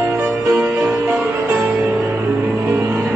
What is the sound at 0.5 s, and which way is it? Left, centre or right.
Music, right.